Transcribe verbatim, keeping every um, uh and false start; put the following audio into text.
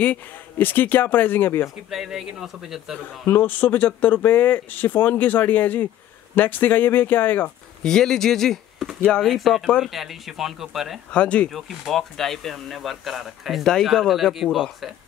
इसकी क्या प्राइसिंग है भैया? इसकी प्राइस आएगी नौ सौ पचहत्तर रुपये। नौ सौ पचहत्तर रुपये शिफॉन की साड़ी है जी। नेक्स्ट दिखाइए भैया क्या आएगा। ये लीजिए जी, ये आ गई proper Italian chiffon के ऊपर है। हाँ जी, जो कि बॉक्स डाई पे हमने वर्क करा रखा है। डाई का वर्क है पूरा। है।